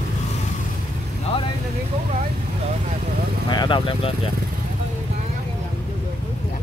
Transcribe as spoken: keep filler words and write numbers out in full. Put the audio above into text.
Ở đây là nghiên cứu rồi. Mày ở đâu đem lên vậy?